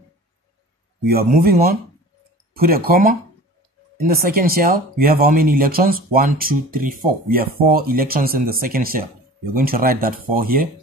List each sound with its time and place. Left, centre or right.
1.0 s speech: right